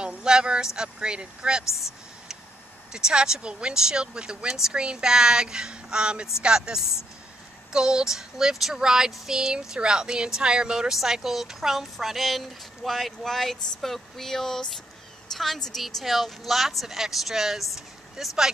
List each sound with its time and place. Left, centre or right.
0.0 s a sound: centre
0.7 s child singing: centre
2.9 s child singing: centre
15.3 s a woman's voice: centre